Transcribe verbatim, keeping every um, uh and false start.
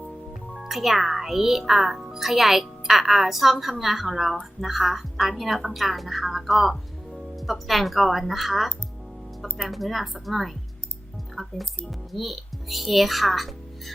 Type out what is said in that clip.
ขยายอ่าขยายอ่าช่องทำงานของเรานะคะ ตามที่เราต้องการนะคะ แล้วก็ ตกแต่งก่อนนะคะ ตกแต่งพื้นหลังสักหน่อย เอาเป็นสีนี้ โอเคค่ะ